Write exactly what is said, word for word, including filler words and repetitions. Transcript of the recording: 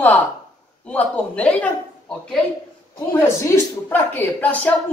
Uma, uma torneira, ok? Com um registro, para quê? Para se algum